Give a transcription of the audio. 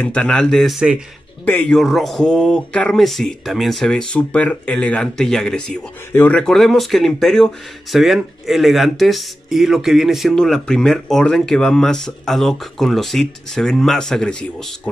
Ventanal de ese bello rojo carmesí también se ve súper elegante y agresivo. Recordemos que el Imperio se vean elegantes y lo que viene siendo la primer orden, que va más ad hoc con los Sith, se ven más agresivos.